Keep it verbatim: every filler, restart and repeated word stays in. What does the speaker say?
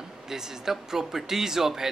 This is the properties of